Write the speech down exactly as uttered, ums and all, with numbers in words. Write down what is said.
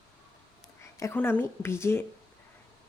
এখন আমি ভিজে।